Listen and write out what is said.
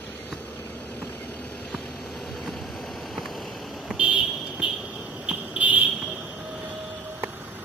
(no speech)